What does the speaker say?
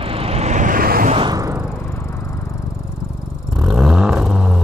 (no speech)